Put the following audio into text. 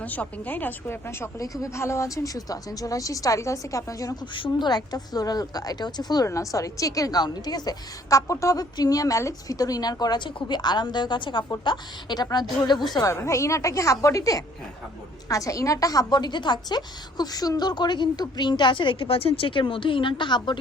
Shopping guide. আশা করি আপনারা সকলেই খুবই ভালো আছেন, সুস্থ আছেন। চলে আসছি স্টাইল গার্লস থেকে আপনার জন্য খুব সুন্দর একটা ফ্লোরাল, এটা হচ্ছে ফ্লোরাল না সরি চেকের গাউন, ঠিক আছে? কাপড়টা হবে প্রিমিয়াম অ্যালেক্স, ভিতরে ইনার করা আছে, খুবই আরামদায়ক আছে কাপড়টা। এটা আপনারা ধরলে বুঝতে পারবেন। ভাই, ইনারটা কি হাফ বডিতে? হ্যাঁ, হাফ বডি। আচ্ছা, ইনারটা হাফ বডিতে থাকছে, খুব সুন্দর করে কিন্তু প্রিন্ট আছে, দেখতে পাচ্ছেন চেকের মধ্যে। ইনারটা হাফ বডি।